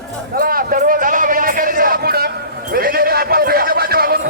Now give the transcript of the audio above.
चला सर्व. चला, विनेकरी चला पुढं. विनेकरी पत्रिकेच्या पाठीमागून.